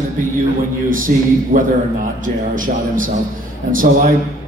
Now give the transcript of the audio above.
To be you when you see whether or not JR shot himself. And so I